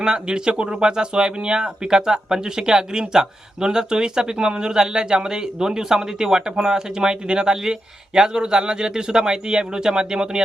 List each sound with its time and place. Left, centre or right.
0.0 s speech: right